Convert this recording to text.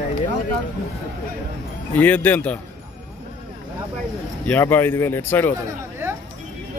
ఈ ఎద్దు ఎంత? 55,000. ఎటు సైడ్ పోతుంది?